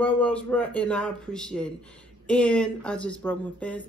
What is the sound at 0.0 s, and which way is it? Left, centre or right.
Speech, centre.